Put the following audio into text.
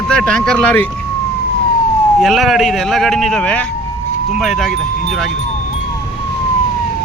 ಮತ್ತು tanker lorry ಎಲ್ಲ ಗಾಡಿ ಇದೆ, ಎಲ್ಲ ಗಾಡಿನೂ ಇದ್ದಾವೆ. ತುಂಬ ಇದಾಗಿದೆ, ಇಂಜೂರ್ ಆಗಿದೆ.